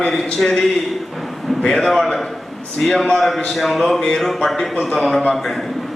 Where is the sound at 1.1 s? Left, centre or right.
Centre.